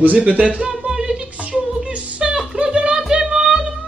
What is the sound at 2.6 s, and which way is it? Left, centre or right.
Music, right.